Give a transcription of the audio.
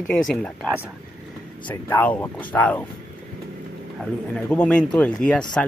Quédese en la casa, sentado o acostado. En algún momento del día sal.